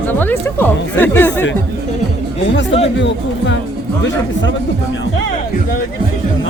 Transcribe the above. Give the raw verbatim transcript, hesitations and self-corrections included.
Zawalisty chłop. Zajebisty. Bo u nas to by było, kurwa, wyżej by same dupę miał. Tak, nawet nie przyszedł.